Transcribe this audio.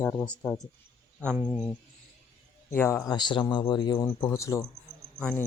4 वाजताच आम्ही या आश्रमावर येऊन पोहोचलो आणि.